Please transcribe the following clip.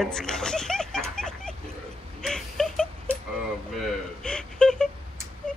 Oh man.